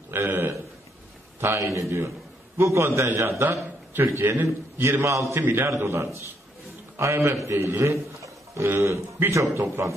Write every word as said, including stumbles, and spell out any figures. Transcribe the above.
e, tayin ediyor. Bu kontenjan da Türkiye'nin yirmi altı milyar dolardır. I M F ile ilgili e, birçok toplantı.